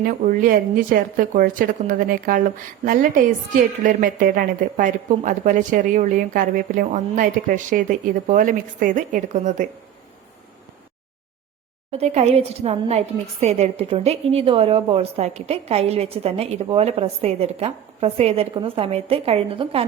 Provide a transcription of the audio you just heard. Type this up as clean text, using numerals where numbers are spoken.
ഉള്ളി അരിഞ്ഞ് ചേർത്ത് കുഴച്ചെടുക്കുന്നതിനേക്കാളും നല്ല ടേസ്റ്റി ആയിട്ടുള്ളൊരു മെത്തേഡാണിത്. പരിപ്പും അതുപോലെ ചെറിയ ഉള്ളിയും കറിവേപ്പിലയും ഒന്നായിട്ട് ക്രഷ് ചെയ്ത് ഇതുപോലെ മിക്സ് ചെയ്ത് എടുക്കുന്നത്. അപ്പോൾ കൈ വെച്ചിട്ട് നന്നായിട്ട് മിക്സ് ചെയ്തെടുത്തിട്ടുണ്ട്. ഇനി ഇത് ഓരോ ബോൾസ് ആക്കിയിട്ട് കയ്യിൽ വെച്ച് തന്നെ ഇതുപോലെ പ്രസ് ചെയ്തെടുക്കാം. പ്രസ് ചെയ്തെടുക്കുന്ന സമയത്ത് കഴിയുന്നതും